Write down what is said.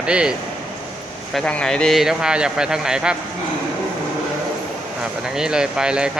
นี่ ไปทางไหนดีน้องพาอยากไปทางไหนครับ ไปทางนี้เลยไปเลยครับ